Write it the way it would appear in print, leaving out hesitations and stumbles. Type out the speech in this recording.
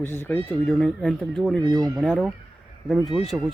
કોશિશ કરીશ. તો વિડીયોને એન્ડ તક જુઓ અને વિડીયોમાં બન્યા રહો. તમે જોઈ શકો છો.